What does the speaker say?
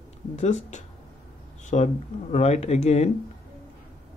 Just swipe right again.